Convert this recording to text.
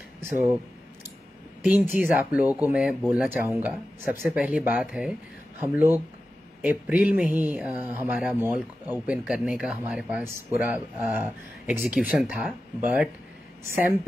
सो तीन चीज़ आप लोगों को मैं बोलना चाहूँगा। सबसे पहली बात है, हम लोग अप्रैल में ही हमारा मॉल ओपन करने का हमारे पास पूरा एग्जीक्यूशन था, बट सैम्पल।